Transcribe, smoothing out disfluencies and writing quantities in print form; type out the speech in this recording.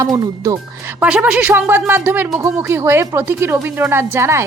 এমন উদ্যোগ। পাশাপাশি সংবাদ মাধ্যমের মুখোমুখি হয়ে প্রতীকী রবীন্দ্রনাথ জানায়।